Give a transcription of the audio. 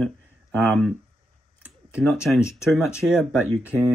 Cannot change too much here, but you can.